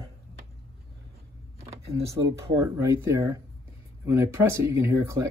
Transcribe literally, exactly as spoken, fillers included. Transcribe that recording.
In this little port right there. And when I press it, you can hear a click.